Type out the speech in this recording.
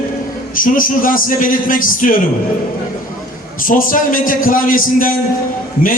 Şunu şuradan size belirtmek istiyorum. Sosyal medya klavyesinden.